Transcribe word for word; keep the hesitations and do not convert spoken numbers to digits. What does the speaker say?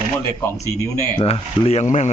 ผมว่าเหล็กกล่องสี่นิ้วแน่ นะเรียงแม่ง